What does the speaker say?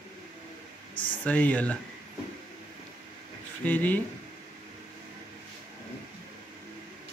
सही हो। ल फेरि।